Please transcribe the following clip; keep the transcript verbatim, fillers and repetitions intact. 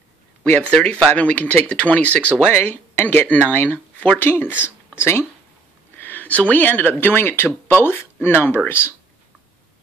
We have thirty-five, and we can take the twenty-six away and get nine fourteenths. See? So we ended up doing it to both numbers.